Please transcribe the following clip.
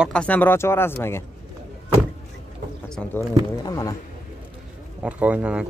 Orqasidan bir ochib yuborasizmi aka? 84 ming yurgan mana. Orqa oynadan.